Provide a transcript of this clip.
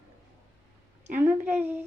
Ama biraz.